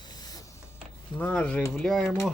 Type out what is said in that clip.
Наживляємо.